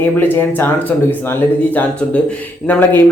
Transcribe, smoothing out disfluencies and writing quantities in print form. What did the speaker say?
Enable ചെയ്യാൻ chance ഉണ്ട് guys, നല്ല രീതിയിൽ ചാൻസ് ഉണ്ട്. ഇനി നമ്മളെ ഗെയിമിൽ.